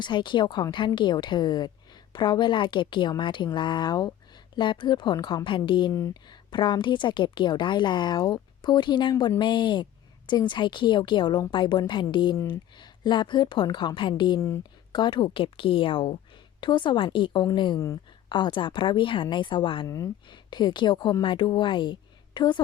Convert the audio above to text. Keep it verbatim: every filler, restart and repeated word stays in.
ใช้เคียวของท่านเกี่ยวเถิด เพราะเวลาเก็บเกี่ยวมาถึงแล้ว และพืชผลของแผ่นดิน พร้อมที่จะเก็บเกี่ยวได้แล้ว ผู้ที่นั่งบนเมฆจึงใช้เคียวเกี่ยวลงไปบนแผ่นดิน และพืชผลของแผ่นดินก็ถูกเก็บเกี่ยว ทูตสวรรค์อีกองค์หนึ่งออกจากพระวิหารในสวรรค์ ถือเคียวคมมาด้วย ทูตส